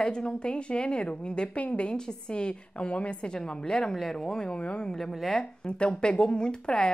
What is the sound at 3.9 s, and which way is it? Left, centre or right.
Speech, centre.